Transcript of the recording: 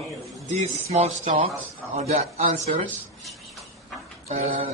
These small stalks are the anthers.